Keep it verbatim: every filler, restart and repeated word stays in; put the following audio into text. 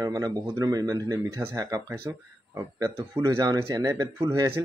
আৰু মানে বহুত দিনৰ মূৰত ইমান ধুনীয়া মিঠা চাহ একাপ খাইছোঁ আৰু পেটটো ফুল হৈ যোৱা হৈছে। এনেই পেট ফুল হৈ আছিল।